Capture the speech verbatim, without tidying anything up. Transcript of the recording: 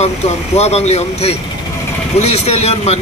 Tuam tua bang le om thei police te leon man.